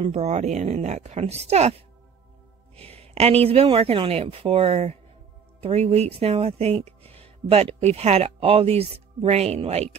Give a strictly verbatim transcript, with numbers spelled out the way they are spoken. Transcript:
Brought in and that kind of stuff. And he's been working on it for three weeks now, I think. But we've had all these rain, like.